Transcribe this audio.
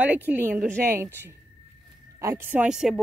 Olha que lindo, gente. Aqui são as cebolas.